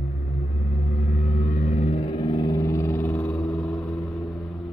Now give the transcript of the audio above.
(no speech)